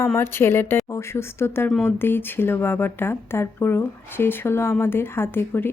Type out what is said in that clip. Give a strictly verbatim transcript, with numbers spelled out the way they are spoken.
আমার ছেলেটা অসুস্থতার মধ্যেই ছিল বাবাটা, তারপরও শেষ হলো আমাদের হাতে খড়ি।